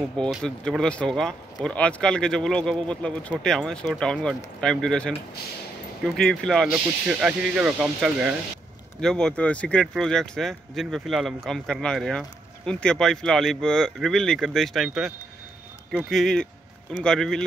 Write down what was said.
बहुत ज़बरदस्त होगा। और आजकल के जो व्लॉग है वो मतलब छोटे आवे, शॉर्ट टाउन का टाइम ड्यूरेशन, क्योंकि फ़िलहाल कुछ ऐसी चीज़ों का काम चल रहा है जो बहुत सीक्रेट प्रोजेक्ट्स हैं जिन पे फ़िलहाल हम काम करना रहे हैं। उनके पाई फ़िलहाल रिवील नहीं करते इस टाइम पे, क्योंकि उनका रिवील।